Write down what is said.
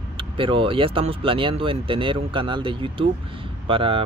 Pero ya estamos planeando en tener un canal de YouTube para.